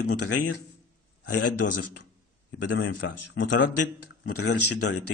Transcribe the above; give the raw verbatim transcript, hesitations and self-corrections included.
متغير هيأدي وظيفته، يبقى ده ما ينفعش. متردد، متغير الشدة والاتجاه.